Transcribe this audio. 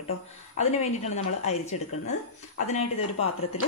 കേട്ടോ. അതിന് വേണ്ടിയിട്ടാണ് നമ്മൾ അരിച്ചെടുക്കുന്നത്. അതിനായിട്ട് ഇതൊരു പാത്രത്തിൽ